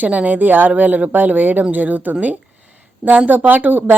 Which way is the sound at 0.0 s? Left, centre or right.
Right.